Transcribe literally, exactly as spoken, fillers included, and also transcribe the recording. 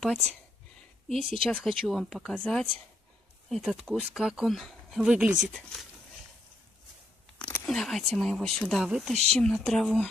И сейчас хочу вам показать этот куст, как он выглядит. Давайте мы его сюда вытащим на траву.